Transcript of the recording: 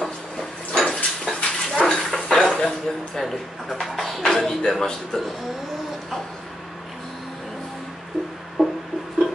Yeah, can already. Doesn't need that much little.